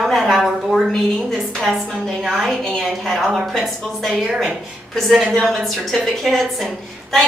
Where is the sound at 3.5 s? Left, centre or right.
Centre.